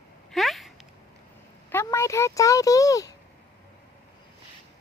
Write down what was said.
ฮะ ทำไมเธอใจดี